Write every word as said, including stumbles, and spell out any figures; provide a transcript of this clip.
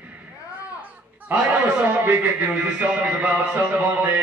I know a song we can do. This song is about some one day.